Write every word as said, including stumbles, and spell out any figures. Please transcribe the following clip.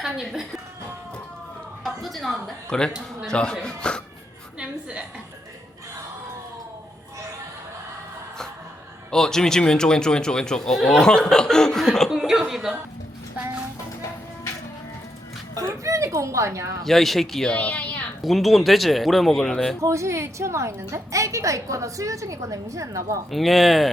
한 입에. 나쁘진 않은데? 그래? 자. 냄새. 어, 지미 지미 왼쪽 왼쪽 왼쪽 왼쪽. 어 어. 공격이다. 불 피우니까 온 거 아니야. 야 이 새끼야. 두근두근 되지? 오래 먹을래? 거실에 튀어나와 있는데? 애기가 있거나 수유 중이거나 임신했나 봐. 예.